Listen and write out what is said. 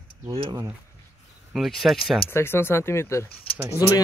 Bo'yi mana. Buniki 80. 80 santimetr. Uzunligi.